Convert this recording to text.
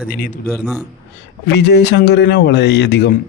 അതിനെ തുടർന്ന് വിജയശങ്കറിന് വളരെയധികം